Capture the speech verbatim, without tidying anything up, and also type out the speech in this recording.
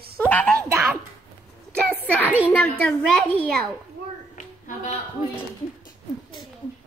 Not that. Just setting up the radio. How about we?